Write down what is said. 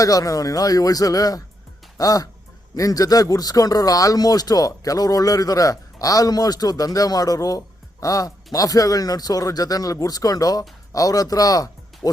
ಕಾರಣ ನೀನು ಈ ವಯಸ್ಸಲ್ಲಿ? ನಿನ್ನ ಜೊತೆ ಗುರ್ಸ್ಕೊಂಡ್ರವ್ರು ಆಲ್ಮೋಸ್ಟು ಕೆಲವರು ಒಳ್ಳೆಯವ್ರಿದ್ದಾರೆ, ಆಲ್ಮೋಸ್ಟು ದಂಧೆ ಮಾಡೋರು, ಮಾಫಿಯಾಗಳು ನಡ್ಸೋರ ಜೊತೆನಲ್ಲಿ ಗುರ್ಸ್ಕೊಂಡು ಅವ್ರ ಹತ್ರ.